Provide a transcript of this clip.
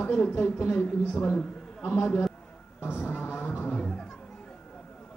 E de ta ye kɛnɛ ye, i bɛ sabali, an b'a di. Assalamu alaikum.